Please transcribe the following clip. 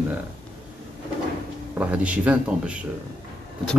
راه هذه شي 20 ans باش.